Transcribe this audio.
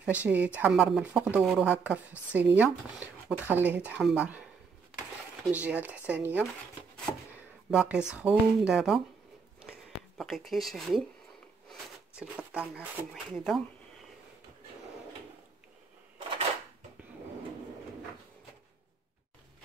فاش يتحمر من الفوق دورو هكا في الصينية وتخليه يتحمر من الجهة التحتانيه. باقي سخون دابا، باقي كيشهي. تنقطع معكم وحيده.